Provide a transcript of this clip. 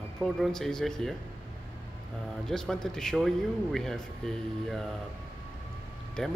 ProDrones Asia here. Just wanted to show you we have a demo.